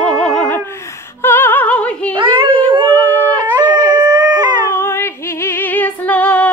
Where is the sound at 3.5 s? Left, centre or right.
Right.